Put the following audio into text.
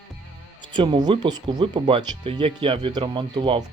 В цьому випуску ви побачите, як я відремонтував.